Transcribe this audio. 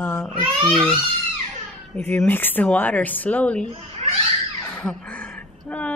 If you mix the water slowly.